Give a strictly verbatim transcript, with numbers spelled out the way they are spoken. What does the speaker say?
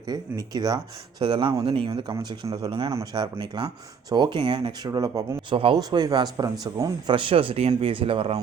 நிற்கிதா? So இதெல்லாம் வந்து நீங்கள் வந்து கமெண்ட் செக்ஷனில் சொல்லுங்கள், நம்ம ஷேர் பண்ணிக்கலாம். ஸோ ஓகேங்க, நெக்ஸ்ட் வீடியோவில் பார்ப்போம். So house wife ஆஸ்பிரன்ஸுக்கும் freshers டிஎன்பிஎஸ்சியில் வர்றவங்க.